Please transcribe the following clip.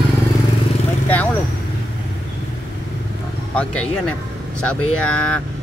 Máy cáo luôn. Hỏi kỹ anh em, sợ bị.